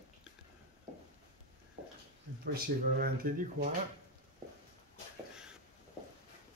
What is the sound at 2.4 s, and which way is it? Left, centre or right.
Speech, right.